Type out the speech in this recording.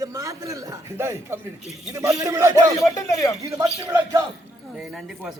மாத்திரம் இல்ல. டேய், கம்முனு. இது மட்டும் விளக்கம். இது மட்டும் தெரியும். இது மட்டும் விளக்கம். டேய், நந்தி கோசம்.